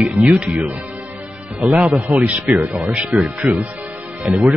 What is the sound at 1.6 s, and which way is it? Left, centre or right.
Speech, centre.